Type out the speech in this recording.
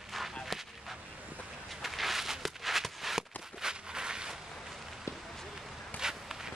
I was worried about.